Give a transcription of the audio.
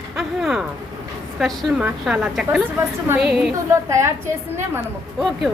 ఆహా, స్పెషల్ మసాలా చెక్కలు. ఫస్ట్ మన గుంటూరులో తయారు చేసిందే మనము. ఓకే.